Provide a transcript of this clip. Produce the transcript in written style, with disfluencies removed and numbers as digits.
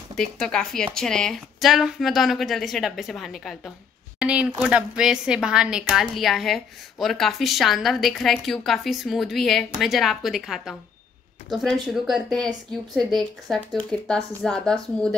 दिख तो काफ़ी अच्छे रहे हैं। चलो मैं दोनों को जल्दी से डब्बे से बाहर निकालता हूँ। मैंने इनको डब्बे से बाहर निकाल लिया है और काफ़ी शानदार दिख रहा है क्यूब, काफ़ी स्मूथ भी है। मैं ज़रा आपको दिखाता हूँ। तो फ्रेंड शुरू करते हैं इस क्यूब से। देख सकते हो कितना ज़्यादा स्मूथ।